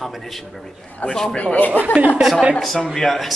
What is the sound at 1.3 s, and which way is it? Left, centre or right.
Speech, left.